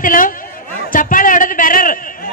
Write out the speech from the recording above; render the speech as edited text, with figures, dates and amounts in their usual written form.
ಚಪ್ಪಾಳೆ ಹೊಡೆದು ಬೇರೆ.